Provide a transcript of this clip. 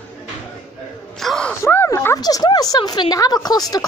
Mum, I've just noticed something. They have a Costa.